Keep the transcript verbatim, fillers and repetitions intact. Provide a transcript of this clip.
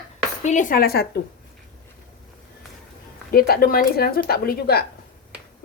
Pilih salah satu. Dia tak ada manis langsung tak boleh juga.